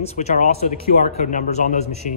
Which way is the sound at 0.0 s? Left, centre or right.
Left.